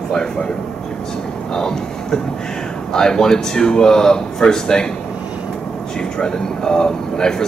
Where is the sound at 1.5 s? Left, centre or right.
Centre.